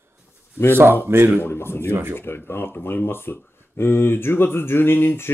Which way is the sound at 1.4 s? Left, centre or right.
Left.